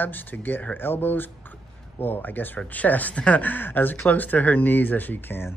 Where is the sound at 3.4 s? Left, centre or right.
Left.